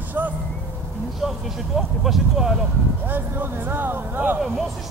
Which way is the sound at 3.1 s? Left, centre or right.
Right.